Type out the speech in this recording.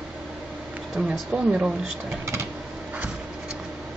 Что у меня стол неровный, что ли?